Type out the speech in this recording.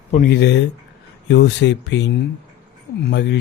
புனித யோசேப்பின் மகிழ்ச்சி.